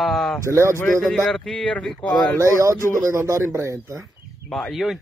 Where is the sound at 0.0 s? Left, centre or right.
Centre.